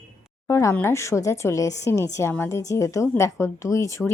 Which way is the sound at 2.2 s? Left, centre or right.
Left.